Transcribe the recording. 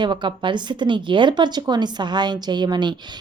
ఒక పరిస్థితిని ఏర్పరచుకొని సహాయం చేయమని.